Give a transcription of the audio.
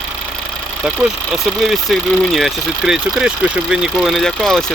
Також особливість цих двигунів. Я зараз відкрию цю кришку, щоб ви ніколи не лякалися.